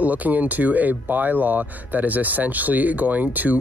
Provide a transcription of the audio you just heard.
Looking into a bylaw that is essentially going to